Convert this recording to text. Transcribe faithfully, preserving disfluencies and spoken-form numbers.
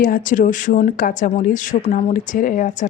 পেঁয়াজ, রসুন, কাঁচামরিচ, শুকনা মরিচের এই আচার।